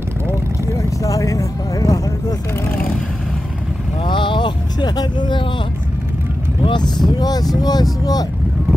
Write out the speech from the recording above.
大きいの来た。ありがとうございます。ああ、大きい、ありがとうございます。うわ、すごいすごいすごい。